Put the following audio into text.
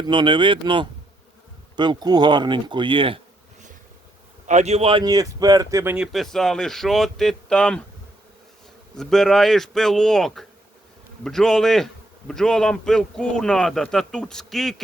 Видно, не видно, пилку гарненько є. А диванні експерти мені писали, що ти там збираєш пилок. Бджолам пилку надо, та тут скільки.